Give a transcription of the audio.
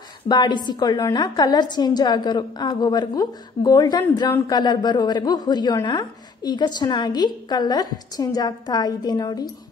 ಬಾಡಿಸಿಕೊಳ್ಳೋಣ. Colour change ಆಗೋವರೆಗೂ, golden brown colour ಬರೋವರೆಗೂ ಹುರಿಯೋಣ. ಈಗ ಚೆನ್ನಾಗಿ ಕಲರ್ ಚೇಂಜ್ ಆಗ್ತಾ ಇದೆ ನೋಡಿ.